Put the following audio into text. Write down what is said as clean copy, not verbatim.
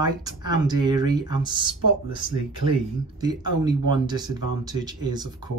Light and airy and spotlessly clean. The only one disadvantage is, of course,